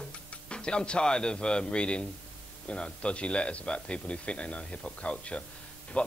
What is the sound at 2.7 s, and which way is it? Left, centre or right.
A man's voice, centre.